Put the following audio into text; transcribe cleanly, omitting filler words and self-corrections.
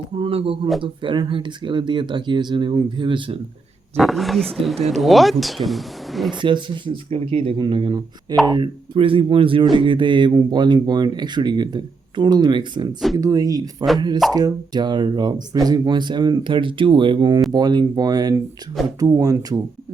কখনো না কখনো তো ফ্যারেনহাইট স্কেলের দিকে তাকিয়েছেন এবং ভেবেছেন যে এই স্কেলটা এত অদ্ভুত কেন? এই সেলসিয়াস স্কেলকেই দেখুন না কেন, এর ফ্রিজিং পয়েন্ট 0 ডিগ্রিতে এবং বয়লিং পয়েন্ট 100 ডিগ্রিতে, totally make sense. কিন্তু এই ফারেনহাইট স্কেল, যার ফ্রিজিং পয়েন্ট 732 এবং বয়লিং পয়েন্ট 212।